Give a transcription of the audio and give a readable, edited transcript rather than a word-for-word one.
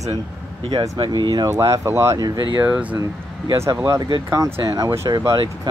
And you guys make me, you know, laugh a lot in your videos, and you guys have a lot of good content. I wish everybody could come.